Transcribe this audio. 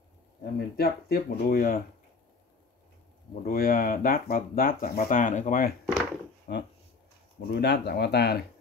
Em lên tiếp tiếp một đôi đát dạng bata nữa các bác này. Đó. Một đôi đát dạng bata này.